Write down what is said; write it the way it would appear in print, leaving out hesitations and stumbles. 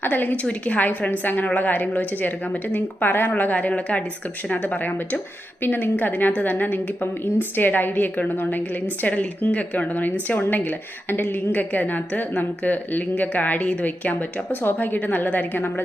അതല്ലെങ്കിൽ ചുരുക്കി hi friends അങ്ങനെയുള്ള കാര്യങ്ങൾ വെച്ച് ചേർക്കാൻ പറ്റും. നിങ്ങൾക്ക് പറയാനുള്ള കാര്യങ്ങളൊക്കെ ആ ഡിസ്ക്രിപ്ഷനകത്ത് പറയാൻ പറ്റും. പിന്നെ നിങ്ങൾക്ക് അതിനകത്ത് തന്നെ നിങ്ങൾക്കിപ്പം ഇൻസ്റ്റയുടെ ID ഒക്കെ ഉണ്ടെന്നുണ്ടെങ്കിൽ, ഇൻസ്റ്റയുടെ ലിങ്കൊക്കെ ഉണ്ടെന്നുണ്ടെങ്കിൽ, ഇൻസ്റ്റ ഉണ്ടെങ്കിൽ അതിന്റെ ലിങ്കൊക്കെ അതിനകത്ത് നമുക്ക് ലിങ്കൊക്കെ ആഡ് ചെയ്ത് വെക്കാൻ പറ്റും. അപ്പോൾ സ്വാഭാവികമായിട്ടും നല്ലതായിരിക്കാം. നമ്മുടെ